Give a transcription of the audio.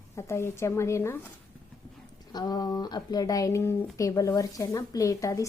आता याच्यामध्ये ना आपल्या डायनिंग टेबलवरच्या ना प्लेटा.